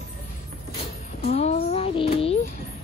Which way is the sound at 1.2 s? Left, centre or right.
Left.